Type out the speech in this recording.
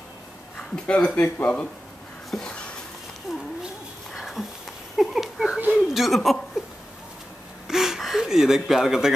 अरे देख वापस। ये देख प्यार करते।